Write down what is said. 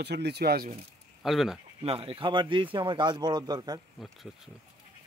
বছর লিচু আসবে না। আসবে না? না, এ খাবার দিয়েছি, আমার গাছ বড় দরকার। আচ্ছা আচ্ছা।